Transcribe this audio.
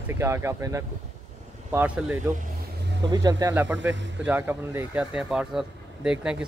कि आके अपने ना पार्सल ले जाओ। तो भी चलते हैं लेपर्ड पे, तो जाके अपने लेके आते हैं पार्सल, देखते हैं किस।